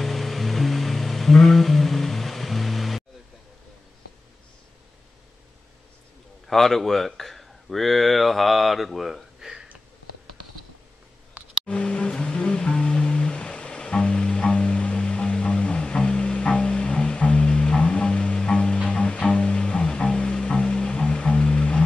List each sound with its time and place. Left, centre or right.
0.0 s music: centre
6.4 s speech: centre
11.6 s music: left